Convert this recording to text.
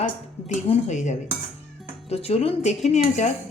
দ্বিগুণ হয়ে যাবে। তো চলুন দেখে নেওয়া যাক।